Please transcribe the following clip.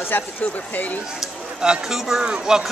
Is that the Coober Pedy?